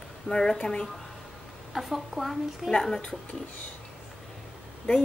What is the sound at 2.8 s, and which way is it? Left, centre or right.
Speech, centre.